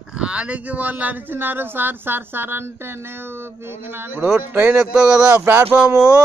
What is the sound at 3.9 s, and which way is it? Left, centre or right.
Speech, right.